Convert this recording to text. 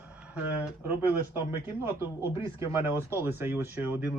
Робили ж там ми кімнату, обрізки в мене осталися, і ось ще один.